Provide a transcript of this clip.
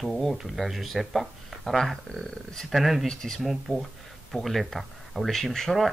L'autoroute ولا je sais pas، راه c'est un investissement pour l'État، اولا شي مشروع.